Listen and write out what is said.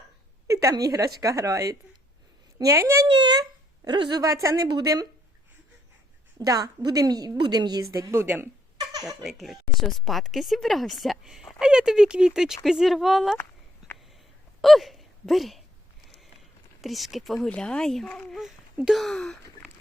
І там іграшка грає. Ні-ні-ні, розуватися не будем. Да, будем їздити, будем. Так, виключу. Що, спадки зібрався? А я тобі квіточку зірвала. Ох, бери. Трішки погуляємо. Да.